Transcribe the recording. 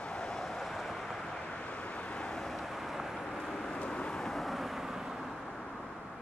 (no speech)